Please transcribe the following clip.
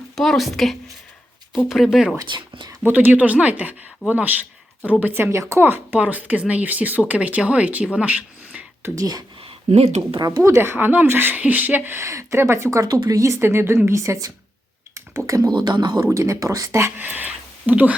Паростки поприбирати. Бо тоді, то ж, знаєте, вона ж робиться м'яко, паростки з неї всі соки витягають, і вона ж тоді недобра буде. А нам же ж ще треба цю картоплю їсти не один місяць, поки молода на городі не поросте. Буду.